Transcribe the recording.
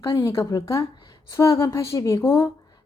헷갈리니까 볼까? 수학은 80이고.